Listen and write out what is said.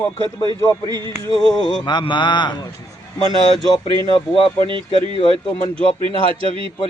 વખત ભાઈ જોપરી જો. મામા. મને જોપરીને ભુવાપણી કરવી હોય તો મને જોપરીને હાચવવી.